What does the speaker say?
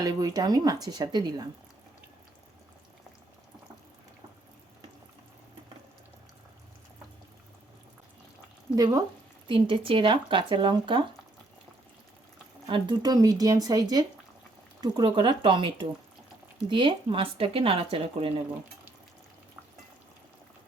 বড়িটা আমি মাছের সাথে দিলাম। দেব 3টে চেরা কাঁচা লঙ্কা আর দুটো মিডিয়াম সাইজের টুকরো করা টমেটো দিয়ে মাছটাকে নাড়াচাড়া করে নেব।